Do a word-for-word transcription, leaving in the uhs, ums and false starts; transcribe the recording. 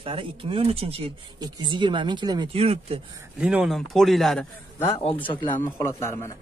Ikki ming o'n uchinchi yil, ikki yuz yigirma ming kilometr yuribdi. Linoleum polilari va oldi choklarining holatlari mana.